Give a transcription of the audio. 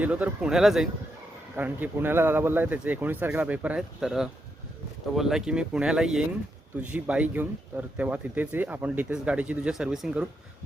गेलो तर पुण्याला जाईन, कारण की पुण्याला दादा बोलला आहे त्याचे 19 तारखेला पेपर आहेत. तर तो बोलला की मी पुण्याला येईन तुझी बाईक घेऊन, तर तेव्हा तिथेच ये, आपण तिथेच गाडीची तुझ्या सर्व्हिसिंग करू.